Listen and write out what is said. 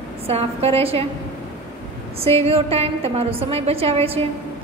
સાફ કરે છે. Save your time, તમારો સમય બચાવે છે.